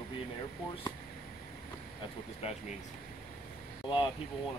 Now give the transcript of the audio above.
Be in the Air Force. That's what this badge means. A lot of people want